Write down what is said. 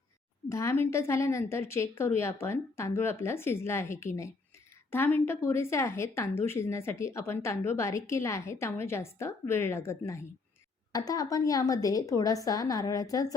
10 मिनटं झाल्यानंतर चेक करूया आपण तांदूळ आपला शिजला आहे की नाही. 10 मिनटं पुरेसे आहेत तांदूळ शिजण्यासाठी. आपण तांदूळ बारीक केला आहे, त्यामुळे जास्त वेळ लागत नाही. आता आपण यामध्ये थोडासा नारळाचा